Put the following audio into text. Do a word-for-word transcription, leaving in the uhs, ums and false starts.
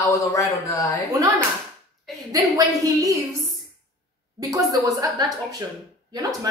I was a ride or die. Unaona? Then when he leaves, because there was that option, you're not married.